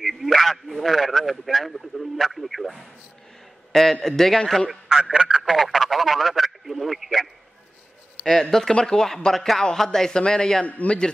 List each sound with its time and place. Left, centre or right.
0.0 s a sound: centre
3.7 s a man's voice: centre
4.6 s speech: centre
5.4 s radio: centre
8.3 s a man's voice: centre
10.6 s a man's voice: left